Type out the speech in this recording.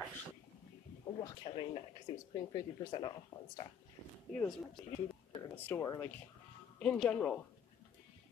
Actually, counting that because he was putting 50% off on stuff. Look at those in the store, like in general.